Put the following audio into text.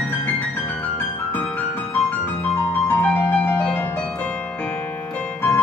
(no speech)